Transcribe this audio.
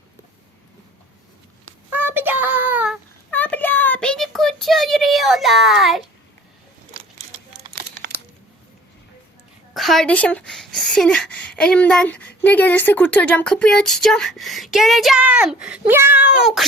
Abla, abla beni kurtarıyorlar. Kardeşim, seni elimden ne gelirse kurtaracağım. Kapıyı açacağım. Geleceğim. Miau.